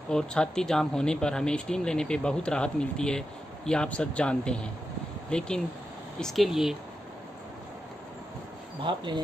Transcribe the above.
और छाती जाम होने पर हमें स्टीम लेने पे बहुत राहत मिलती है, ये आप सब जानते हैं। लेकिन इसके लिए भाप लेने।